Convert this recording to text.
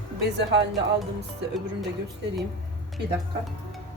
Beze halinde aldığımı size öbürünü de göstereyim. Bir dakika.